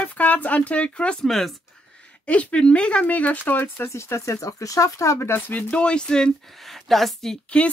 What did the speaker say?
Cards Until Christmas. Ich bin mega, mega stolz, dass ich das jetzt auch geschafft habe, dass wir durch sind, dass die Kiste